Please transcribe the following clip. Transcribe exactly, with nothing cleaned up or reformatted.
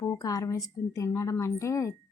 కారం వేసుకుని తినడం అంటే.